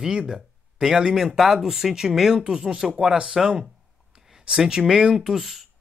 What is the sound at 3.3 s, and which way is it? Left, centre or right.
Speech, centre.